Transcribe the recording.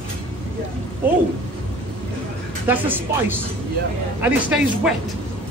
Oh, that's a spice. Yeah. And it stays wet.